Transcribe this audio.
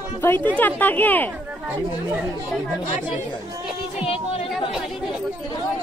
भाई तू चाहता क्या है?